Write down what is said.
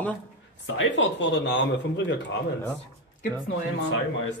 Seifert war der Name vom Revier Kamenz. Ja. Gibt's nur einmal. Polizeimeister.